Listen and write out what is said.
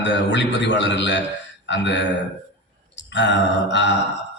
அந்த ஒளிப்பதிவாளர் இல்லை, அந்த